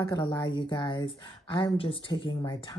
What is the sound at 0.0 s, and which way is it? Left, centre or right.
A woman's voice, centre.